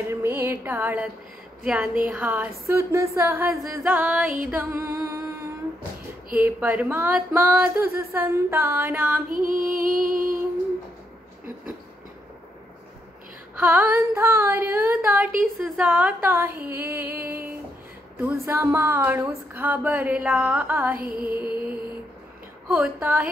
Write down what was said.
कर्मे टाळत, ज्याने हासून सहज जाई दम. हे परमात्मा तुझ संतानाम्ही, हा अंधार दाटीस जात आहे, तुझा माणूस घाबरला आहे, होत आहे.